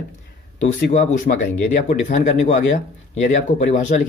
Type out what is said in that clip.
तो उसी को आप ऊष्मा कहेंगे। यदि आपको डिफाइन करने को आ गया, यदि आपको परिभाषा लिखनी।